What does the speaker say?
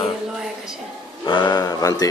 לא היה קשה. הבנתי.